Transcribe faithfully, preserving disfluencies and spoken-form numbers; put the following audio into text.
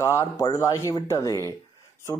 Car பழுதாகிவிட்டது.